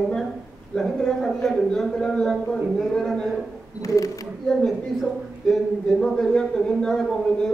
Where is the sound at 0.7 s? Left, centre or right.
Centre.